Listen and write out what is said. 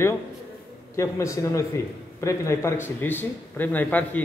Και έχουμε συνεννοηθεί. Πρέπει να υπάρξει λύση, πρέπει να υπάρχει.